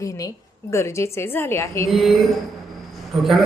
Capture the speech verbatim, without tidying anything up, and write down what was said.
घेणे गरजेचे झाले आहे. मी ठोक्यानं.